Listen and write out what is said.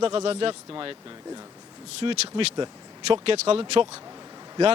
Da kazanacak. Suistimal etmemek lazım. Suyu çıkmıştı. Çok geç kalın, çok. Yani.